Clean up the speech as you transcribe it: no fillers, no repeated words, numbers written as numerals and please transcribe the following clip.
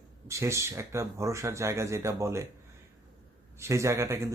শেষ একটা ভরসার জায়গা যেটা বলে, সেই জায়গাটা কিন্তু।